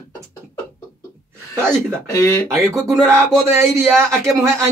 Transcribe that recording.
Wanyita? Agĩkunũra mbũthũ ya iria akĩmũhe.